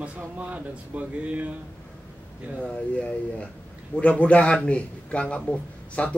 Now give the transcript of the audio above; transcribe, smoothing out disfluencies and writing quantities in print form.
Sama dan sebagainya. Ya. Iya. Mudah-mudahan nih Kang Amuf satu.